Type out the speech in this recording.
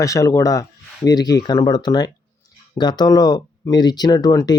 అవకాశాలు కూడా వీరికి కనబడుతున్నాయి. గతంలో మీరు ఇచ్చినటువంటి.